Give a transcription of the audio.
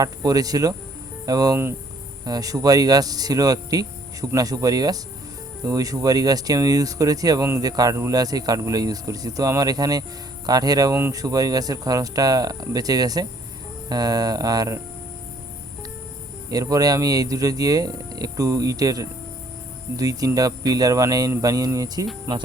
কাঠ পড়েছিল এবং সুপারি গাছ ছিল একটি শুকনা সুপারি গাছ। তো ওই সুপারি গাছটি আমি ইউজ করেছি এবং যে কাঠগুলো আছে এই কাঠগুলো ইউজ করেছি। তো আমার এখানে কাঠের এবং সুপারি গাছের খরচটা বেঁচে গেছে। আর এরপরে আমি এই দুটো দিয়ে একটু ইটের 2-3টা পিলার বানিয়ে নিয়েছি।